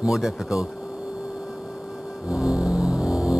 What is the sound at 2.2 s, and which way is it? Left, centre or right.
Music, centre.